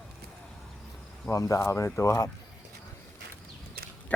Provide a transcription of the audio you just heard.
วอร์มดาวไปในตัวครับ